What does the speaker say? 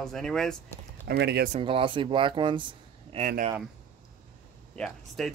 Anyways, I'm going to get some glossy black ones, and yeah, stay